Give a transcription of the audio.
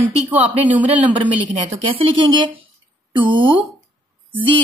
20 को आपने numeral number में लिखना है, तो कैसे लिखेंगे? 2 0।